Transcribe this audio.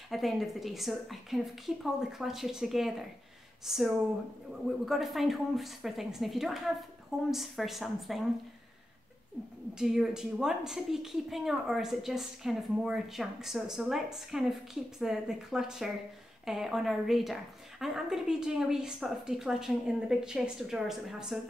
at the end of the day. So I kind of keep all the clutter together. So we've got to find homes for things. And if you don't have homes for something, do you want to be keeping it, or is it just kind of more junk? So let's kind of keep the clutter on our radar. And I'm going to be doing a wee spot of decluttering in the big chest of drawers that we have. So